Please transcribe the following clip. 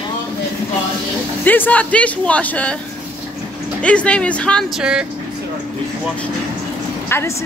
This is our dishwasher. His name is Hunter. Is it our dishwasher? I just.